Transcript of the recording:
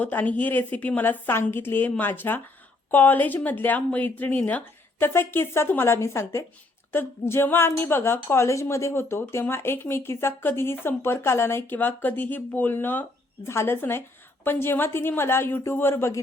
आणि ही रेसिपी मला सांगितली आहे माझ्या कॉलेजमधल्या मैत्रिणीनं. त्याचा एक किस्सा तुम्हाला मी सांगते. तर जेव्हा आम्ही बघा कॉलेजमध्ये होतो तेव्हा एकमेकीचा कधीही संपर्क आला नाही किंवा कधीही बोलणं झालंच नाही. पण जेव्हा तिने मला यूट्यूबवर बघितलं.